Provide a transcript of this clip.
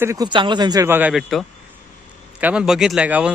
तरी खूप चांगला सनसेट बघायला भेटतो. कारण बघितलाय का आपण.